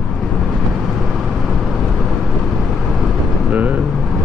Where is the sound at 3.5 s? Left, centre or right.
Centre.